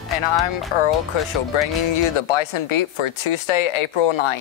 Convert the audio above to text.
And I'm Earl Kuschel, bringing you the Bison Beat for Tuesday, April 9th.